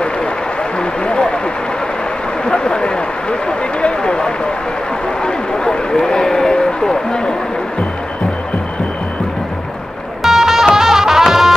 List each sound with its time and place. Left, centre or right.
0.7 s a sound: centre
2.4 s speech: centre
10.2 s music: centre